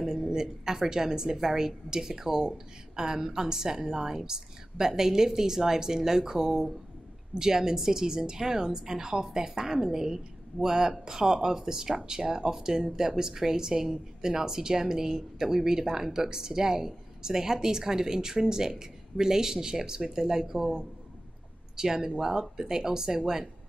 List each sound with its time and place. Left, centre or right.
0.0 s a woman's voice: centre
21.7 s a woman's voice: centre